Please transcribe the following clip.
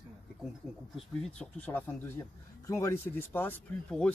Et qu'on pousse plus vite, surtout sur la fin de deuxième. Plus on va laisser d'espace, plus pour eux.